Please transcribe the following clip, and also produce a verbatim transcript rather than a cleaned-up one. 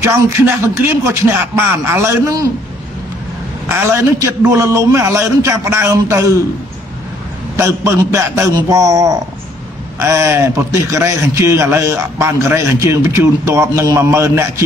ចង់ឈ្នះសង្គ្រាមក៏ឈ្នះអត់បាន។ ឥឡូវហ្នឹងឥឡូវហ្នឹងចិត្តដួលរលំ ឥឡូវហ្នឹងចាប់ផ្ដើមទៅទៅពឹងពាក់ទៅអង្វរអែប្រទេសកូរ៉េខាងជើង។ ឥឡូវបានកូរ៉េខាងជើងបញ្ជូនទ័ពនឹងមួយម៉ឺននាក់។